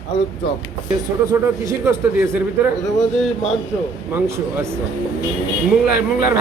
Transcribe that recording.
আলুর চপ। ছোট ছোট কিসের গোস্ত দিয়েছে এর ভিতরে? এর মধ্যে মাংস। মাংস, আচ্ছা। মোংলার।